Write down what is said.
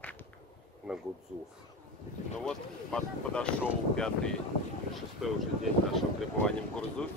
На Гурзуф. Ну вот, подошел пятый или шестой уже день нашего пребывания в Гурзуфе.